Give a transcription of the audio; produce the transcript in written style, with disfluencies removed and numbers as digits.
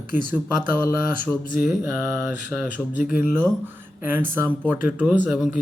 কিছু পাতাওয়ালা সবজি কিনলো, and some potatoes, এবং।